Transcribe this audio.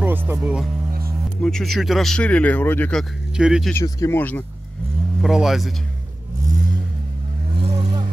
Просто было. Ну, чуть-чуть расширили, вроде как теоретически можно пролазить.